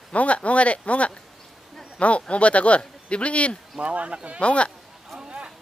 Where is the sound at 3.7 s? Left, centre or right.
Right.